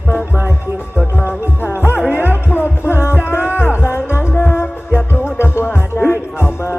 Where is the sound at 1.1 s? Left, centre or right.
Left.